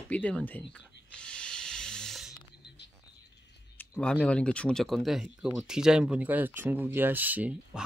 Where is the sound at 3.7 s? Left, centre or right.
Centre.